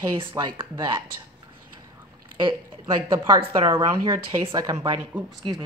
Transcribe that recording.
Tastes like that. It, like the parts that are around here taste like I'm biting, oops, excuse me.